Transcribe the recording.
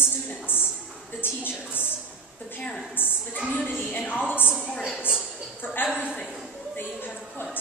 Students, the teachers, the parents, the community, and all its supporters for everything that you have put.